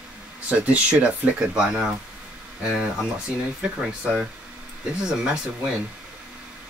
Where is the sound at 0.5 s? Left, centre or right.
Centre.